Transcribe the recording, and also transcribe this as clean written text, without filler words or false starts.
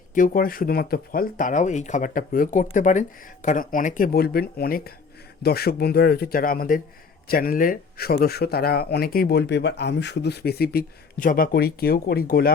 কেউ করে শুধুমাত্র ফল, তারাও এই খাবারটা প্রয়োগ করতে পারেন। কারণ অনেকে বলবেন, অনেক দর্শক বন্ধুরা রয়েছে যারা আমাদের চ্যানেলের সদস্য, তারা অনেকেই বলবে এবার আমি শুধু স্পেসিফিক জবা করি, কেউ করি গোলাপ।